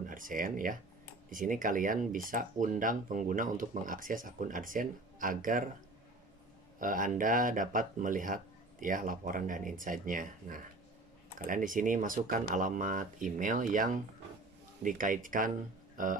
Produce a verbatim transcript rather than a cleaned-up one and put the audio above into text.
AdSense ya. Di sini kalian bisa undang pengguna untuk mengakses akun AdSense agar eh, Anda dapat melihat ya laporan dan insight-nya. Nah, kalian di sini masukkan alamat email yang dikaitkan eh,